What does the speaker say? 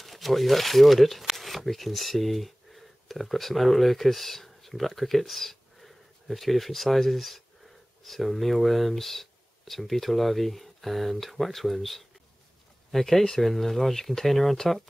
What you've actually ordered, we can see that I've got some adult locusts, some black crickets of two different sizes, some mealworms, some beetle larvae and waxworms. Okay, so in the larger container on top,